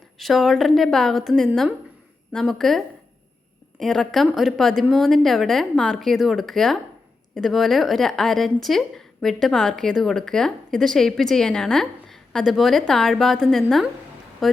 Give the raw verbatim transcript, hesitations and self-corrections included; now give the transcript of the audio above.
ഷോൾഡറിന്റെ ഭാഗത്തു നിന്നും നമുക്ക് ഇറക്കം ഒരു പതിമൂന്നിന്റെ അവിടെ മാർക്ക് ചെയ്ത് കൊടുക്കുക. ഇതുപോലെ ഒരു അരഞ്ച് വിട്ട് മാർക്ക് ചെയ്ത് കൊടുക്കുക. ഇത് ഷേപ്പ് ചെയ്യാനാണ്. അതുപോലെ താഴ്ഭാഗത്ത് നിന്നും.